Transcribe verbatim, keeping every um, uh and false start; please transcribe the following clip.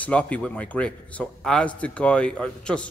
Sloppy with my grip. So as the guy, I just